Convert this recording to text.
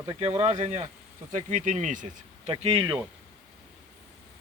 Таке враження, що це квітень місяць. Такий льот.